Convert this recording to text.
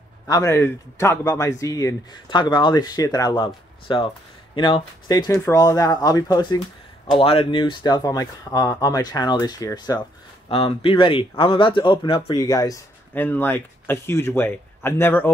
I'm gonna talk about my Z and talk about all this shit that I love. So, you know, stay tuned for all of that. I'll be posting a lot of new stuff on my channel this year. So, be ready. I'm about to open up for you guys in like a huge way. I've never